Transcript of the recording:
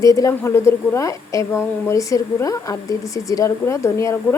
দিয়ে দিলাম হলুদের গুঁড়া এবং মরিচের গুঁড়া, আর দিয়ে দিচ্ছি জিরার গুঁড়া, ধনিয়ার গুঁড়া।